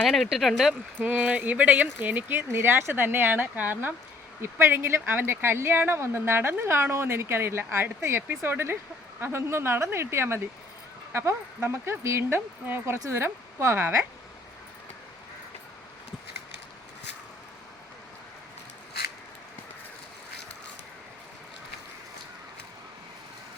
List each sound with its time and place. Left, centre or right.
0.0 s speech: centre
0.3 s speech: centre
1.0 s speech: centre